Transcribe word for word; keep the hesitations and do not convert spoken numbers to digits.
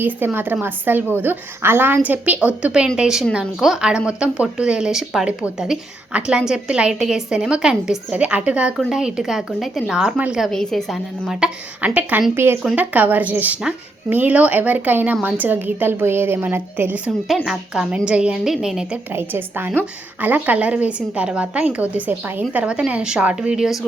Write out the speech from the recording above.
గీస్తే మాత్రం అస్సలు పోదు. అలా అని చెప్పి ఒత్తు పెయింట్ వేసింది అనుకో, ఆడ మొత్తం పొట్టు తేలేసి పడిపోతుంది. అట్లా అని చెప్పి లైట్గా వేస్తేనేమో కనిపిస్తుంది. అటు కాకుండా ఇటు కాకుండా అయితే నార్మల్గా వేసేసాను అనమాట. అంటే కనిపించకుండా కవర్ చేసిన. మీలో ఎవరికైనా మంచిగా గీతలు పోయేది ఏమైనా తెలుసుంటే నాకు కామెంట్ చేయండి, నేనైతే ట్రై చేస్తాను. అలా కలర్ వేసిన తర్వాత ఇంకా కొద్దిసేపు అయిన తర్వాత నేను షార్ట్ వీడియోస్.